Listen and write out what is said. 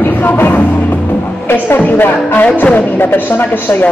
Esta ciudad ha hecho de mí la persona que soy.